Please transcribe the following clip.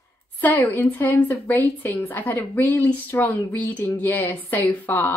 So in terms of ratings, I've had a really strong reading year so far.